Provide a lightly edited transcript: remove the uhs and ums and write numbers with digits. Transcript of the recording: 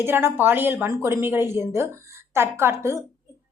எதிரான பாலியல் வன்கொடுமைகளில் இருந்து தற்காத்து.